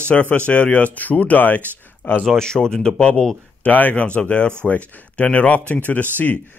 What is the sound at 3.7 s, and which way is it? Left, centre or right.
A man's voice, left.